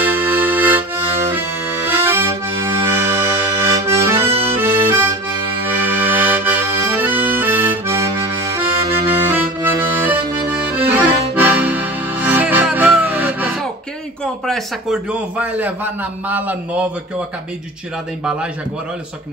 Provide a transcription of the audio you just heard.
Você tá doido, pessoal? Quem comprar esse acordeon vai levar na mala nova que eu acabei de tirar da embalagem agora. Olha só que